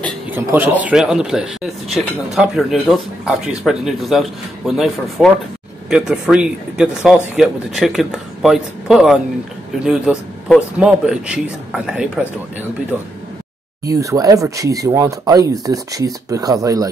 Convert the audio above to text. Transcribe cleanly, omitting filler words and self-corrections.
You can push it straight on the plate. Place the chicken on top of your noodles after you spread the noodles out with a knife or fork. Get the sauce you get with the chicken bites, put on your noodles, put a small bit of cheese, and hey presto, it'll be done. Use whatever cheese you want. I use this cheese because I like.